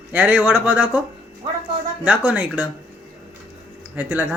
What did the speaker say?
अरे वडापाव दाखव. वडापाव दाखव. दाखव ना इकडं. हे तिला.